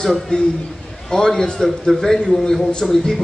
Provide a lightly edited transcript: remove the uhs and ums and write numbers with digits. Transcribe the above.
Of the audience, the venue only holds so many people.